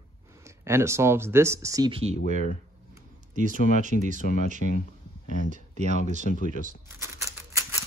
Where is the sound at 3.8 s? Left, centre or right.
Right.